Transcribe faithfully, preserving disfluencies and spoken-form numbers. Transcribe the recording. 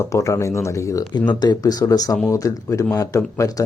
സപ്പോർട്ടാണ് ഇന്ന് നൽകിയത്. ഇന്നത്തെ എപ്പിസോഡ് സമൂഹത്തിൽ ഒരു മാറ്റം വരുത്താൻ.